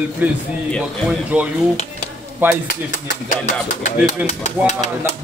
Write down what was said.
Plezi, but pou enjoy ou, pa ezite vini Indiana. Le 23, n ap.